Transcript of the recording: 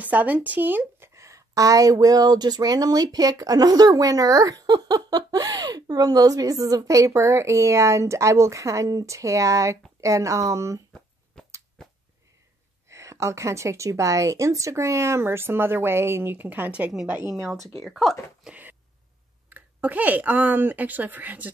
17th, I will just randomly pick another winner from those pieces of paper, and I will contact, and I'll contact you by Instagram or some other way, and you can contact me by email to get your color. Okay, actually I forgot to